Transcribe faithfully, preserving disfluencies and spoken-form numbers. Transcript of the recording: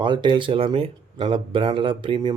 வால் tiles எல்லாமே நல்லா பிராண்டடாக premium.